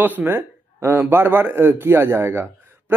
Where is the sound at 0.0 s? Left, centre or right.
Right.